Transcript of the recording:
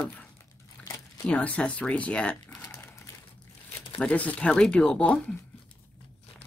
you know, accessories yet. But this is totally doable.